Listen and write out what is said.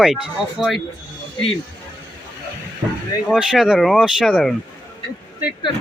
White. Off white cream. অসাধারণ, অসাধারণ। প্রত্যেকটা।